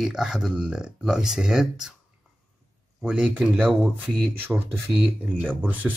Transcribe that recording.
أحد ال IC هات، ولكن لو في شورت في ال processor.